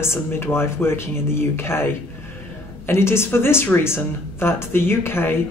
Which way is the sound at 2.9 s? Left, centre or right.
Left.